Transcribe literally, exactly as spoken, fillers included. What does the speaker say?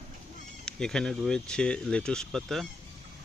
এখানে রয়েছে লেটুস পাতা।